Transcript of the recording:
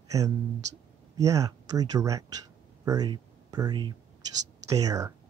And yeah, very direct, very, very just there.